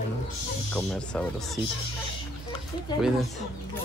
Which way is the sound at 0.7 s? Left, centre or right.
Centre.